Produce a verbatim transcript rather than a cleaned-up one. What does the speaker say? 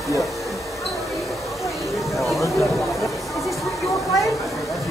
Yeah. Is this your claim?